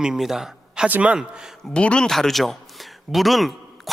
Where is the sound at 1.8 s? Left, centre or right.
Left.